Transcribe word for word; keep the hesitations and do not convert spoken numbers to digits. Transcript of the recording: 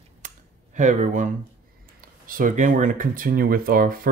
Hey everyone. So again, we're gonna continue with our first.